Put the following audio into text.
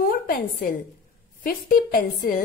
More pencil. 50 pencils.